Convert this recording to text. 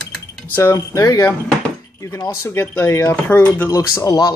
So there you go. You can also get the probe that looks a lot